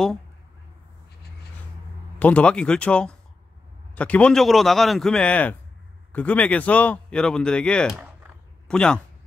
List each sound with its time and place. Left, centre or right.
2.1 s a man's voice: centre